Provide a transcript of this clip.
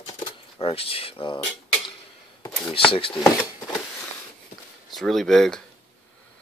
RX 360. It's really big.